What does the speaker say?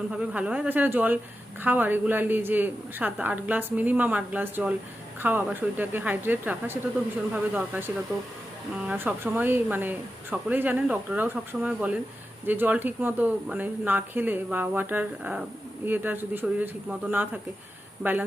ভীষণভাবে ভালো হয়। তাছাড়া জল খাওয়া রেগুলারলি, যে 7-8 glass, minimum 8 glass জল খাওয়া বা শরীরটাকে হাইড্রেট রাখা, সেটা তো ভীষণভাবে দরকার। সেটা তো সবসময়ই মানে সকলেই জানেন, ডক্টররাও সবসময় বলেন যে জল ঠিকমতো মানে না খেলে বা ওয়াটার ইয়েটা যদি শরীরে ঠিকমতো না থাকে, ব্যালেন্স।